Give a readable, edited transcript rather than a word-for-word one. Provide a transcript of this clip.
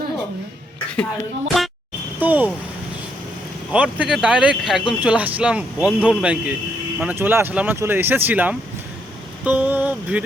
তো ঘর থেকে ডাইরেক্ট একদম চলে আসলাম বন্ধন ব্যাংকে, মানে চলে আসলাম না, চলে এসেছিলাম। তো ভিডিও।